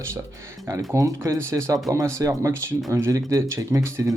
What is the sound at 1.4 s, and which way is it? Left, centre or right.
Speech, right.